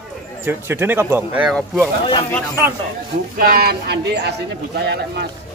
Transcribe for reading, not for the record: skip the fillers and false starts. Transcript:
Jodone kobong. Eh, kobong. Bukan, Andi aslinya bocah elek, Mas.